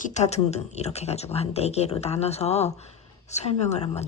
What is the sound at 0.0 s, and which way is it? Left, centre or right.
Speech, left.